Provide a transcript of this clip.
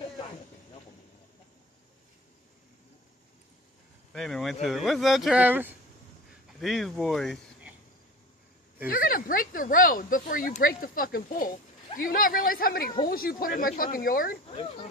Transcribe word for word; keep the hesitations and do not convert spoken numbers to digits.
They done went to the, what's up, Travis? These boys. You're gonna break the road before you break the fucking pole. Do you not realize how many holes you put in my fucking yard?